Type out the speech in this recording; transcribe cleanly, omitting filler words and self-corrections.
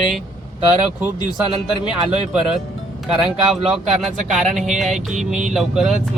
तर खूप दिवसानंतर मी आलोय परत, कारण का व्लॉग करण्याचं कारण हे आहे की मी लवकरच.